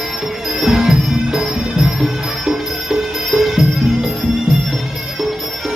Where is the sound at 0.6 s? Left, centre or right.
Centre.